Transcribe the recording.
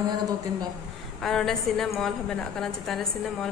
ᱫᱚ ᱛᱤᱱ ᱵᱟᱨ᱾ ᱟᱨ ᱚᱸᱰᱮ ᱥᱤᱱᱮᱢᱟ ᱦᱚᱞ ᱦᱚᱸ ᱵᱮᱱᱟᱜ ᱠᱟᱱᱟ, ᱪᱮᱛᱟᱱ ᱨᱮ ᱥᱤᱱᱮᱢᱟ ᱦᱚᱞ᱾